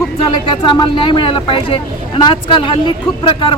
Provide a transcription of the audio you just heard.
खूप झाले, त्याचा आम्हाला न्याय मिळायला पाहिजे. आणि आजकाल हल्ली खूप प्रकार.